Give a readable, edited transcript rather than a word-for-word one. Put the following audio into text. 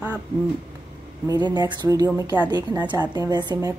आप मेरे next video में क्या देखना चाहते हैं? वैसे मैं